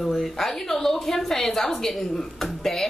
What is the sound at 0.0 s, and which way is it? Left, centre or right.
A woman's voice, centre.